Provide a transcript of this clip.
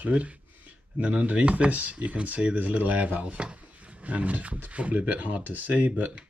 Fluid. And then underneath this you can see there's a little air valve, and it's probably a bit hard to see, but